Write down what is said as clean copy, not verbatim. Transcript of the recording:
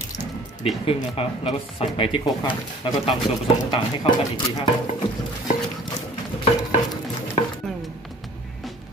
บิครึ่งนะครับ แล้วก็ใส่ไปที่ครกครับ แล้วก็ตำส่วนผสมต่างๆให้เข้ากันอีกทีครับ 1